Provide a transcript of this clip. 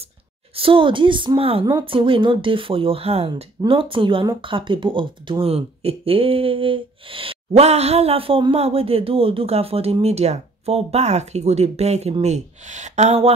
So this man, nothing wey no dey for your hand, nothing you are not capable of doing. Wahala for man wey dey do Oduga for the media. For back, he go dey beg me. And.